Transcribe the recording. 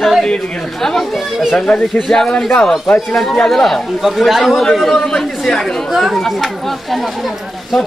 शंकर जी खिसिया गेलन का हो? कहै छिलन पिया देला। उनका विदाई हो गई।